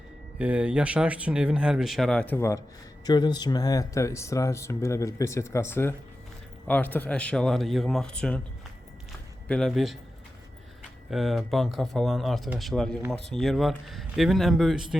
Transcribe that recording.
Yaşayış üçün evin hər bir şəraiti var. Gördüyünüz kimi həyətdə istirahət üçün belə bir besetkası, artıq əşyaları yığmaq üçün belə bir banka falan, artıq əşyaları yığmaq üçün yer var. Evin ən böyük üstünlüyü.